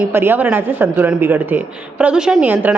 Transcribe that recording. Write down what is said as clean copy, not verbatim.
पर्यावरणाचे संतुलन बिघडते. प्रदूषण नियंत्रण.